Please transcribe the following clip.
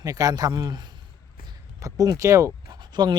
ในการทำ ผักบุ้งแก้วช่วงนี้